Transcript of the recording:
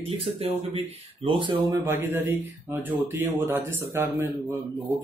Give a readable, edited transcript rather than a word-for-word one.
लिख सकते हो कि भी लोक सेवा में भागीदारी जो होती है वो राज्य सरकार में लोगों।